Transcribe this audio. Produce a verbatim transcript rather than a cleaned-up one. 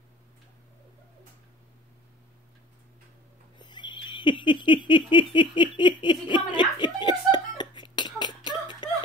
Is he coming after me or something?